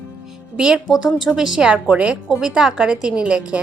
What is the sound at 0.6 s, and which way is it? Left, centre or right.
A woman's voice, centre.